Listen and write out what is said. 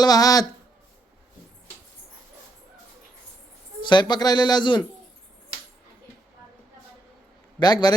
हात, स्वयंपाक राहिलेला अजून, बॅग भरायची.